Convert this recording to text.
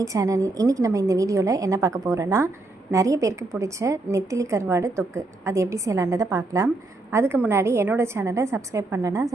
Channel. இன்றைக்கி நம்ம இந்த வீடியோவில் என்ன பார்க்க போகிறோன்னா, நிறைய பேருக்கு பிடிச்ச நெத்திலி கருவாடு தொக்கு, அது எப்படி செய்யலான்றதை பார்க்கலாம். அதுக்கு முன்னாடி என்னோடய சேனலை சப்ஸ்கிரைப் பண்ணலன்னா